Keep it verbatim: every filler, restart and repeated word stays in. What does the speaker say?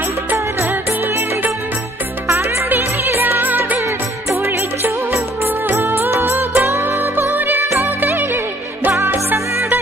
தர வேண்டும். அந்தி நிலாவில் குளிച്ചു. கோபுரமுകളിൽ வாசந்த.